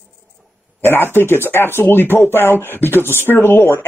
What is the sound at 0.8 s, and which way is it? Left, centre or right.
Speech, left.